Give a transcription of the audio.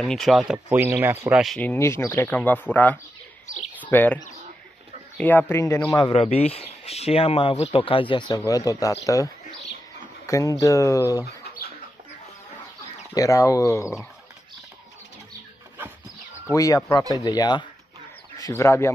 Niciodată pui nu mi-a furat și nici nu cred că îmi va fura, sper. Ea prinde numai vrăbii și am avut ocazia să văd odată când erau pui aproape de ea și vrabia.